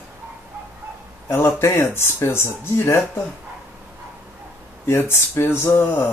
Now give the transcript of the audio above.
Ela tem a despesa direta e a despesa